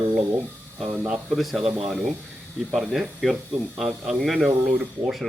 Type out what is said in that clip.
വെള്ളവും 40% ഈ പറഞ്ഞ എർത്തും അങ്ങനെയുള്ള ഒരു പോർഷൻ.